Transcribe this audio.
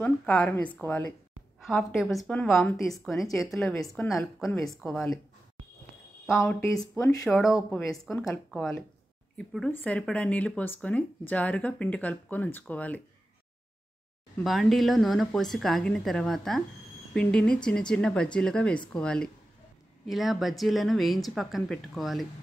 కారం వేసుకోవాలి. Half table spoon వాము తీసుకొని చేతిలో వేసుకొని నలుపుకొని వేసుకోవాలి. పావు tea spoon soda ఉప్పు వేసుకొని కలుపుకోవాలి. ఇప్పుడు సరిపడా నీళ్లు పోసుకొని జారుగా పిండి కలుపుకొని ఉంచుకోవాలి. బాండీలో నూనె పోసి కాగిన తర్వాత పిండిని చిన్న చిన్న బజ్జీలుగా వేసుకోవాలి. ఇలా బజ్జీలను వేయించి పక్కన పెట్టుకోవాలి.